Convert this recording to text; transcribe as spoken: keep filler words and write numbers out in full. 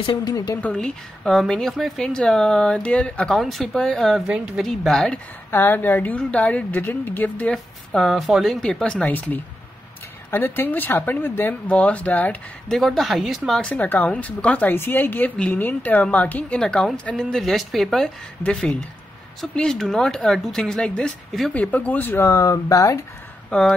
seventeen attempt only, uh, many of my friends, uh, their accounts paper uh, went very bad, and uh, due to that it didn't give their uh, following papers nicely. And the thing which happened with them was that they got the highest marks in accounts because I C A I gave lenient uh, marking in accounts, and in the rest paper they failed. So please do not uh, do things like this. If your paper goes uh, bad, uh,